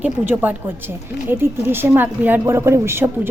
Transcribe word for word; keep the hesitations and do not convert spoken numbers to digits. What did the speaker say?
পুজো পাঠ করছে। এটি তিরিশে মাঘ বিরাট বড় করে উৎসব পুজো।